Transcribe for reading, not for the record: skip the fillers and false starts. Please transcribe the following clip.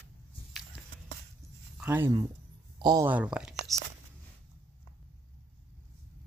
I am all out of ideas.